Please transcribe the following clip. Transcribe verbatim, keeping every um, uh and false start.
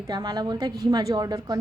त्या मला बोलत्या की ही माझी ऑर्डर.